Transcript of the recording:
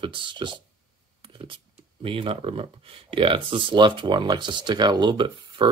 If it's me not remember. Yeah, it's this left one likes to stick out a little bit further.